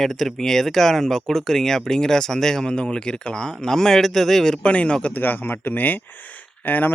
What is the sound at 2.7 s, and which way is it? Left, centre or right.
Speech, left.